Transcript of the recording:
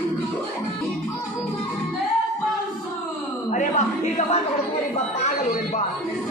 अरे बाप, फिर कपार पकड़, अरे बाप, पागल हो गइल बा।